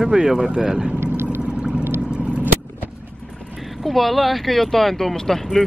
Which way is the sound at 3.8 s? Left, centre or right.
Centre.